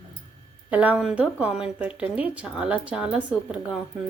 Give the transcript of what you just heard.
ఎలా ఉందో కామెంట్ పెట్టండి. చాలా చాలా సూపర్గా ఉంటుంది.